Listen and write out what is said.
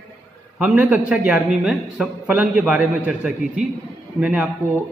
हमने कक्षा 11वीं में सब फलन के बारे में चर्चा की थी। मैंने आपको